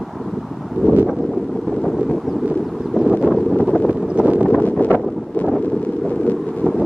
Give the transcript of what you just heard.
(no speech)